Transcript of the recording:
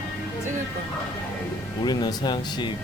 찍을 거야. 우리는 서양식.